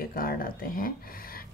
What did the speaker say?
Card आते हैं।